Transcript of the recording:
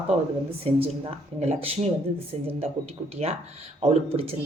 பாப்பா இது வந்து செஞ்சுருந்தா, எங்கள் லக்ஷ்மி வந்து இது செஞ்சுருந்தா குட்டி குட்டியாக, அவளுக்கு பிடிச்சிருந்தா.